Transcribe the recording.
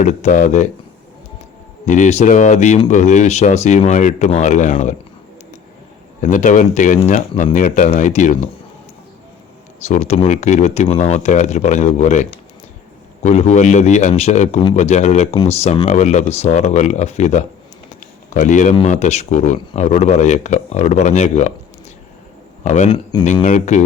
പ്പെടുത്താതെ നിരീശ്വരവാദിയും ബഹുദൈവവിശ്വാസിയുമായിട്ട് മാറുകയാണവൻ. എന്നിട്ടവൻ തികഞ്ഞ നന്ദികെട്ടവനായി തീരുന്നു. സൂറത്ത് മുൽക്ക് 23-ാമത്തെ ആയത്തിൽ പറഞ്ഞതുപോലെ, ഖുൽ ഹുവല്ലദീ അൻശഅക്കും വജഅല ലക്കും അസ്സംഅ വൽ അബ്സാറ വൽ അഫിദ ഖലീലൻ മാ തഷ്കുറൂൻ. അവരോട് പറഞ്ഞേക്കുക, അവൻ നിങ്ങൾക്ക്